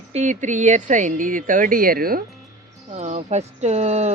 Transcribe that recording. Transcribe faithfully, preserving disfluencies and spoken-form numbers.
Three years అయింది, ఇది third year. First.